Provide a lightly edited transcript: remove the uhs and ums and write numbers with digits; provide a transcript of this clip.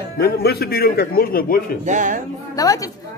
Мы соберем как можно больше. Да. Давайте.